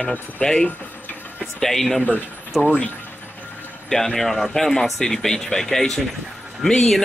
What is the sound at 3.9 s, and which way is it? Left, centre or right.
Speech, centre.